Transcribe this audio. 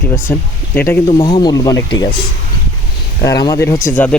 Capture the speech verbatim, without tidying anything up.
পাচ্ছেন, এটা কিন্তু মহামূল্যবান একটি গাছ। আর আমাদের হচ্ছে যাদের।